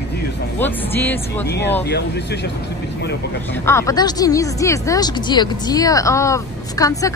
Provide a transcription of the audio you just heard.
Вот здесь вот, Вов. Нет, я уже все сейчас пересмотрел, пока там. А, подожди, не здесь, знаешь где? Где в конце.